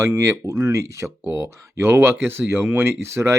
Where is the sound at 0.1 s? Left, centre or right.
Right.